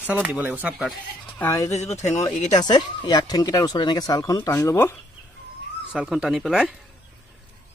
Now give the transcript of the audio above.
ছালত দিব লাগিব চাব কাৰ্ড। এইটো যিটো ঠেঙৰ এইকেইটা আছে, এই আগ ঠেংকেইটাৰ ওচৰত এনেকৈ ছালখন টানি ল'ব। ছালখন টানি পেলাই।